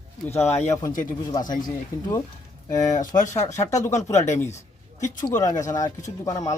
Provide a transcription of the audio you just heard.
আইয়া পঞ্চায়েত অফিস বাঁচাইছে, কিন্তু 6-7টা দোকান পুরা ড্যামেজ, কিচ্ছু করা গেছে না। আর কিছু দোকানে মাল।